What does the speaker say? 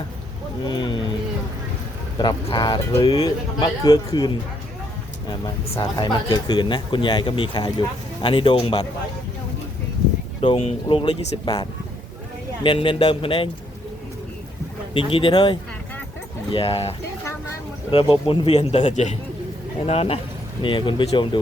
ตรับคาหรือมะเขือคืน ภาษาไทยมะเขือคืนนะ คุณยายก็มีขายอยู่ อันนี้โดงบัตร โดงลูกละ 20 บาท เมียนเดิมคนเอง จริงๆเลย อย่า ระบบหมุนเวียนเตอเจแน่นอนนะนี่คุณผู้ชมดู